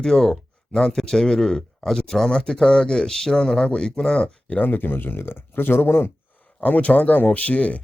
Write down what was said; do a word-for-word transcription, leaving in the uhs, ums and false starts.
드디어 나한테 재회를 아주 드라마틱하게 실현을 하고 있구나, 이런 느낌을 줍니다. 그래서 여러분은 아무 저항감 없이.